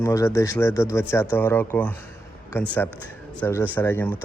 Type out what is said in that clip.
Ми вже дійшли до 20-го року концепт. Це вже в середньому.